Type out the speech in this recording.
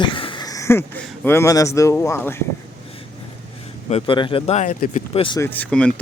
Ви мене здивували. Ви переглядаєте, підписуєтесь, коментуєте.